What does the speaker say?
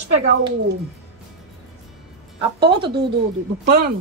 Pegar a ponta do pano.